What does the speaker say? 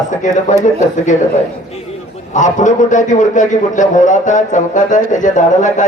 असं केलं पाहिजे, तसं केलं पाहिजे. आपलं कुठं आहे ती उडका की कुठल्या बोळात आहे, चौकात आहे, त्याच्या दाराला काय.